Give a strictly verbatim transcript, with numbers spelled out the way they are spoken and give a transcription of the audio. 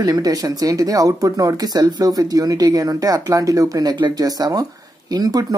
Limitations ఏంటిది? Output నోడ్కి self loop with unity gain ఉంటే అట్లాంటి లూప్ని నెగ్లెక్ట్ చేస్తాము. ఇన్పుట్.